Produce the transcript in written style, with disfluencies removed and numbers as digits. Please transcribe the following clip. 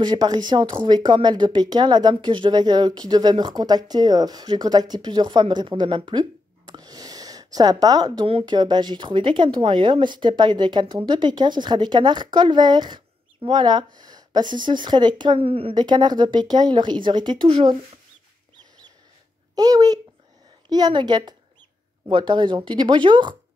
J'ai pas réussi à en trouver comme elle de Pékin. La dame qui devait me recontacter, j'ai contacté plusieurs fois, elle me répondait même plus. Sympa. Donc, j'ai trouvé des canetons ailleurs, mais c'était pas des canetons de Pékin, ce sera des canards colverts. Voilà. Parce que ce serait des canards de Pékin, ils auraient été tout jaunes. Eh oui, il y a Nugget. Ouais, t'as raison. Tu dis bonjour?